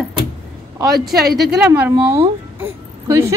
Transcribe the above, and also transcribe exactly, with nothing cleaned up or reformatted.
अच्छा, इधर गेला मार माऊ खुश।